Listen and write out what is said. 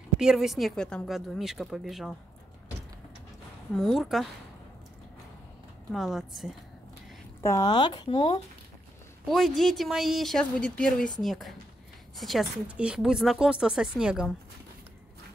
Первый снег в этом году. Мишка побежал. Мурка. Молодцы. Так, ну. Ой, дети мои, сейчас будет первый снег. Сейчас их будет знакомство со снегом.